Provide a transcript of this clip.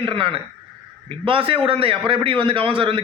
நான். பிக் பாஸே உடந்தை, அப்புறம் எப்படி வந்து கமல் சார் வந்து